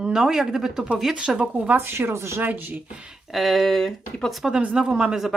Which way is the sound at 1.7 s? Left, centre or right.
Right.